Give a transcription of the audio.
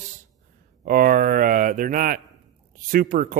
Are they're not super cold.